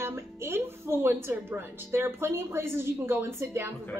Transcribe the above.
Influencer brunch. There are plenty of places you can go and sit down for brunch.